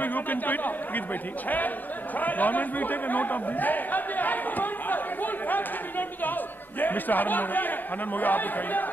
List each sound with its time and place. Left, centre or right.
0.0 s a man's voice: left
2.1 s a man's voice: left